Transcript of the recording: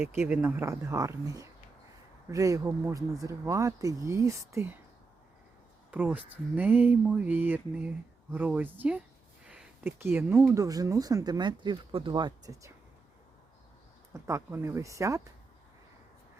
Який виноград гарний. Вже його можна зривати, їсти. Просто неймовірні грозді. Такі, ну, в довжину сантиметрів по 20. Отак вони висять.